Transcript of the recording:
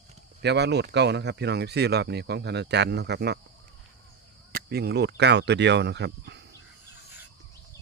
เรียกว่ารูดเก้านะครับ พี่น้อง FC รอบนี้ของท่านอาจารย์นะครับเนาะ วิ่งรูดเก้าตัวเดียวนะครับ